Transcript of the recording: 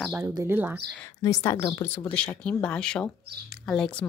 Trabalho dele lá no Instagram, por isso eu vou deixar aqui embaixo, ó, Alex.